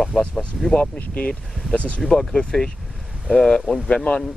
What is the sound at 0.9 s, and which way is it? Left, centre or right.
Speech, left.